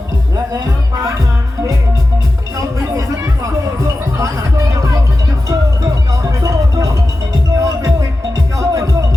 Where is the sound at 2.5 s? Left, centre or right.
Right.